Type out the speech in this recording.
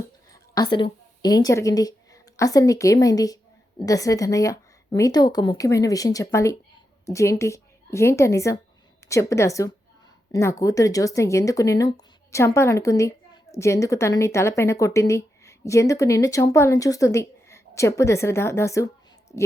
అసలు ఏం జరిగింది? అసలు నీకేమైంది? దశరథన్నయ్య, మీతో ఒక ముఖ్యమైన విషయం చెప్పాలి. ఏంటి? ఏంటా నిజం చెప్పు దాసు. నా కూతురు జ్యోత్స్న ఎందుకు నిన్ను చంపాలనుకుంది? ఎందుకు తనని తలపైన కొట్టింది? ఎందుకు నిన్ను చంపాలని చూస్తుంది? చెప్పు దశరథ దాసు.